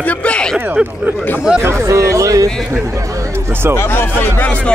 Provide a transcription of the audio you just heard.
Your back. Hell no. What's up?